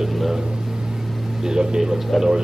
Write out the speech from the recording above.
And he said, okay, let's cut our.